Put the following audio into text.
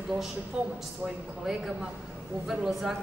Došli pomoć svojim kolegama u vrlo zahtjevnom.